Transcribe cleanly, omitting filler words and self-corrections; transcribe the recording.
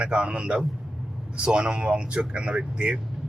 കാണുന്നുണ്ടാവും സോനം വാങ്ചുക് എന്ന വ്യക്തിയെ.